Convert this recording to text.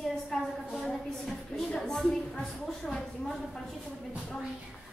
Рассказы, которые написаны в книгах, можно их прослушивать и можно прочитывать в электронном.